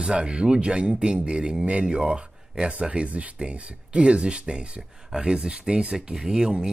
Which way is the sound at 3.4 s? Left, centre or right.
Right.